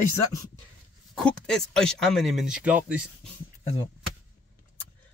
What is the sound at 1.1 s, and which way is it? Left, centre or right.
Speech, centre.